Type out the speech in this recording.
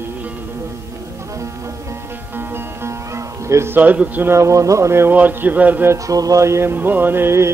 Xêr say bik tu newananê, war kî berde çola yemanê.